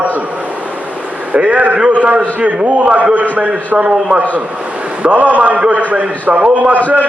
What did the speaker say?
Eğer diyorsanız ki Muğla Göçmenistan olmasın, Dalaman Göçmenistan olmasın,